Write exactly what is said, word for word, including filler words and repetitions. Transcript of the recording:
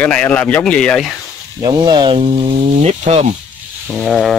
Cái này anh làm giống gì vậy? Giống uh, nếp thơm. À,